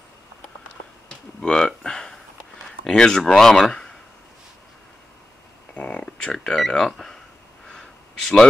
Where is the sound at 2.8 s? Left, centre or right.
Centre.